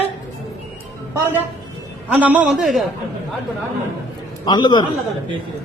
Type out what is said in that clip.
பாருங்க, அந்த அம்மா வந்து ஆன்ல தான் இருக்கு.